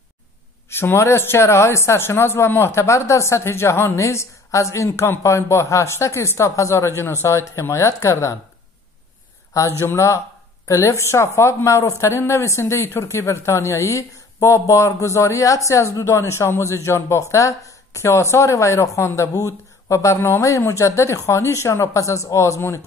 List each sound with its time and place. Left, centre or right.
0.7 s speech: left
9.5 s speech: left